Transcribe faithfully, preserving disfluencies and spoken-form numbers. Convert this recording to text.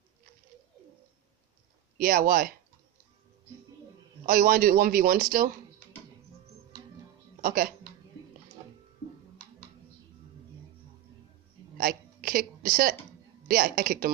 Yeah, why? Oh, you wanna do it one v one still? Okay. I kicked, is that? Yeah, I kicked him.